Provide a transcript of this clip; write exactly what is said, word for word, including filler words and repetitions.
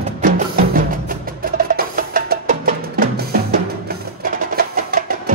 (no speech)